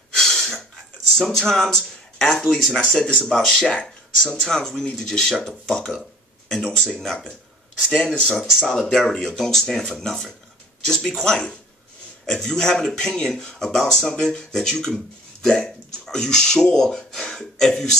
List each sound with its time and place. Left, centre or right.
0.1 s a sound: centre
1.1 s speech: centre
3.0 s speech: centre
3.3 s speech: centre
8.5 s speech: centre
8.7 s speech: centre